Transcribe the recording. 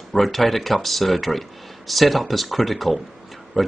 Rotator cuff surgery. Setup is critical.